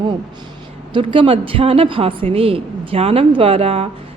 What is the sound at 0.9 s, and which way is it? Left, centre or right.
A woman's voice, centre.